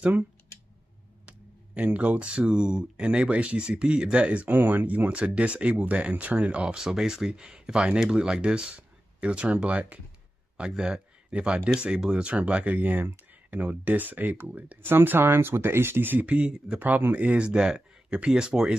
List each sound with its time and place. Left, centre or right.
1.8 s speech: right
17.5 s speech: centre